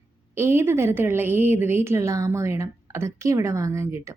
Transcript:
ഏത് തരത്തിലുള്ള ഏത് വെയിറ്റിലുള്ള ആമ വേണം അതൊക്കെ ഇവിടെ വാങ്ങാൻ കിട്ടും.